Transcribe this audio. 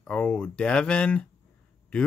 Oh, Devin.